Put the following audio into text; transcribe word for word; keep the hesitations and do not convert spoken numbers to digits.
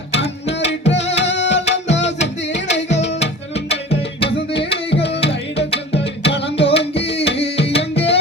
அன்னரிட்டால் அந்த செந்தீனைகள் பசுந்தீனைகள் கலந்தோங்கி எங்கே.